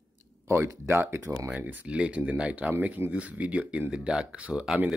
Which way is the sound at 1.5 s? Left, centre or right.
Right.